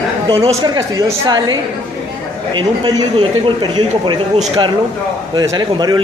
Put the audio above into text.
Don Oscar Castrillón sale en un periódico, yo tengo el periódico, por ahí tengo que buscarlo, donde sale con varios